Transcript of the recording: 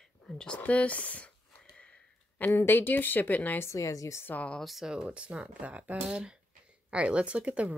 And just this. And they do ship it nicely, as you saw, so it's not that bad. All right, let's look at the